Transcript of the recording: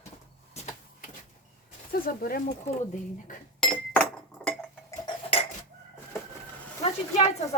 Це заберемо в холодильник. Значить, яйця.